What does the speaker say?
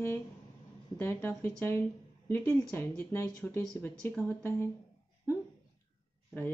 है, that of a child, little child, जितना एक छोटे से बच्चे का होता है। राजा।